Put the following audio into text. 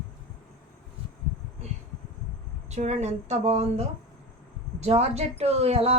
చూడండి ఎంత బాగుందో. జార్జెట్ ఎలా.